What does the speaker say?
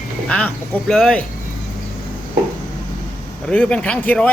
ประกบเลย หรือเป็นครั้งที่100